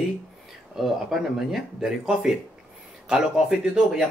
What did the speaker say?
Apa namanya? Dari COVID. Kalau COVID itu yang